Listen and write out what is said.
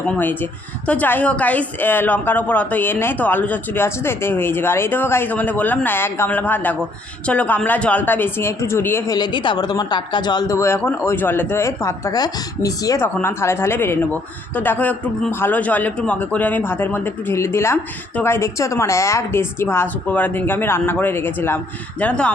হয়েছে। তো যাই হোক গাইস, লঙ্কার ওপর অত ইয়ে নেই, তো আলু চচ্চড়ি আছে তো এতেই হয়ে যাবে। আর এই দেখো গাইস, তোমাদের বললাম না এক গামলা ভাত, দেখো চলো গামলা জলটা বেশি একটু ঝরিয়ে ফেলে দিই, তারপরে তোমার টাটকা জল দেবো এখন, ওই জলেতে ভাতটাকে মিশিয়ে তখন আর থালে থালে বেড়ে নেবো। তো দেখো একটু ভালো জল একটু মগে করে আমি ভাতের মধ্যে একটু ঢেলে দিলাম। তো গাই দেখছো তোমার এক ডেস্কি ভাত শুক্রবারের দিনকে আমি রান্না করে রেখেছিলাম, জানো তো।